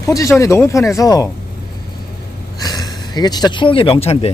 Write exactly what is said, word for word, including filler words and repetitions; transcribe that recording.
포지션이 너무 편해서 하, 이게 진짜 추억의 명차인데.